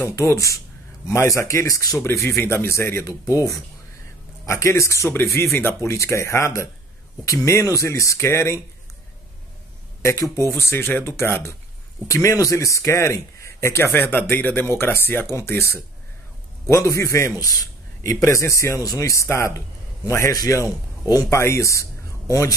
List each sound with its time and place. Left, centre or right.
0.0 s speech: left
4.5 s speech: left
10.2 s speech: left
12.1 s speech: left
20.6 s a man's voice: right
21.2 s speech: left